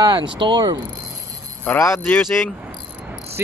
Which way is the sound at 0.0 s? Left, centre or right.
Right.